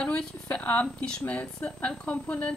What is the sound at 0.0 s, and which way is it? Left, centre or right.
A woman's voice, centre.